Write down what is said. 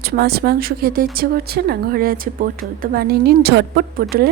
মাছ মাংস খেতে ইচ্ছে করছে না, ঘরে আছে পটল, তো বানিয়ে নিন ঝটপট পটলের।